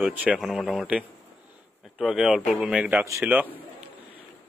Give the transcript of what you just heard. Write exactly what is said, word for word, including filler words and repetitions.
হচ্ছে এখনো মোটামুটি। একটু আগে অল্প অল্প মেঘ ডাকছিল।